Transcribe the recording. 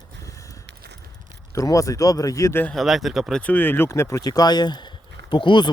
Тормозить добре, їде, електрика працює, люк не протікає. По кузову.